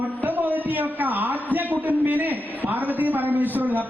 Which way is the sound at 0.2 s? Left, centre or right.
Right.